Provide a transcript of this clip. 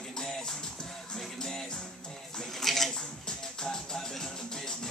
Make it nasty, make it nasty, make it nasty. Pop, pop it on the bitch.